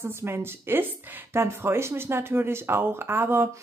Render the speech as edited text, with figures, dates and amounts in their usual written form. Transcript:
Herzensmensch ist, dann freue ich mich natürlich auch, aber